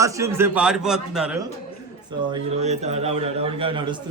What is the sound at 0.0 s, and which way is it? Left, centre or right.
A man's voice, centre.